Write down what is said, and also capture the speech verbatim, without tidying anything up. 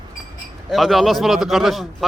Hadi Allah'a ısmarladık kardeş.